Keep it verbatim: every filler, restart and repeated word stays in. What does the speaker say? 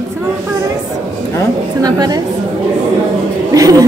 Você não aparece. Hã? Você não aparece.